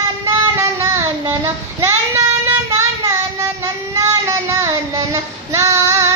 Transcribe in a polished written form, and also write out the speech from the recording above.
Na na na na na na na na na na na na na na na.